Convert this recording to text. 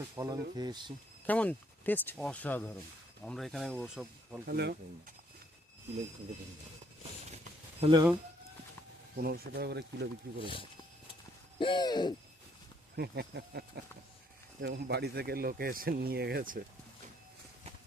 ফল আমি খেয়ে এসেছি। কেমন টেস্ট? অসাধারণ। আমরা এখানে ওসব ফল কিনে খাই না। কিলো কিলো কিনি। হ্যালো। 1500 টাকা করে কিলো বিক্রি করেছে এবং বাড়ি থেকে লোকে এসে নিয়ে গেছে।